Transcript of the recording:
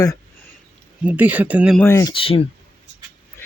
Дихати немає чим.